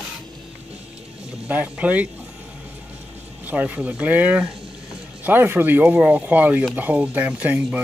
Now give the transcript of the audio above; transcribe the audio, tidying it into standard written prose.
The back plate. Sorry for the glare. Sorry for the overall quality of the whole damn thing, but